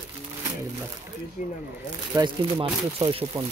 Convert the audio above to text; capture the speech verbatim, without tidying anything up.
এই ব্ল্যাকটা প্রাইস কিন্তু মাত্র ছয়শো পঞ্চাশ।